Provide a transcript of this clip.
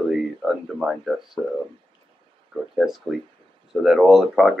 Undermined us grotesquely, so that all the progress.